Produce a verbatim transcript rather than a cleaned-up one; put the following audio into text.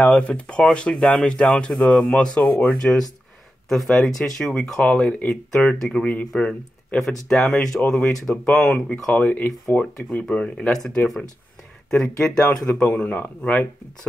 Now, if it's partially damaged down to the muscle or just the fatty tissue, we call it a third degree burn. If it's damaged all the way to the bone, we call it a fourth degree burn, and that's the difference. Did it get down to the bone or not, right? So